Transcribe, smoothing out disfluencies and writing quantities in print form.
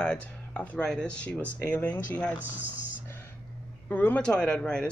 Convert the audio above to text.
Arthritis. She was ailing. She had rheumatoid arthritis.